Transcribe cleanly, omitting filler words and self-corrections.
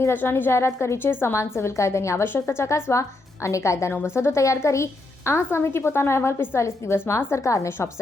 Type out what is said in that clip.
રચનાની જાહેરાત કરી છે. સમાન સિવિલ કાયદાની આવશ્યકતા ચકાસવા અને કાયદાનો મસોદો તૈયાર કરી આ સમિતિ પોતાનો અહેવાલ 45 દિવસમાં સરકારને સોંપશે.